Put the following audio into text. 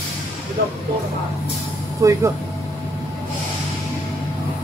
味道不够了吗？做一个。